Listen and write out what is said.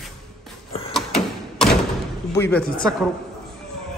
البويبات يتسكروا.